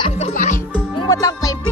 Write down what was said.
ตามสบาย มึงบ่ต้องไป